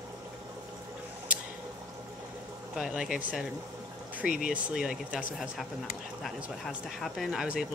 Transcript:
But like I've said previously, like if that's what has happened, that is what has to happen. I was able